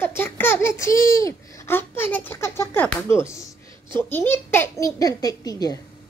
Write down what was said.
Cakap-cakap lah, Chief. Apa nak cakap-cakap? Bagus. So, ini teknik dan taktik dia.